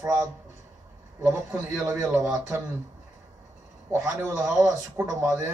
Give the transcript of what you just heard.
Afraad 2022, waxaanay wadahadalladaasi ku dhammaadeen.